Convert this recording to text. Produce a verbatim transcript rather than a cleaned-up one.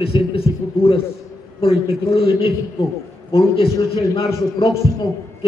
Presentes y futuras, por el petróleo de México, por un dieciocho de marzo próximo.